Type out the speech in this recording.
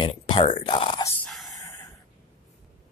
Paradise.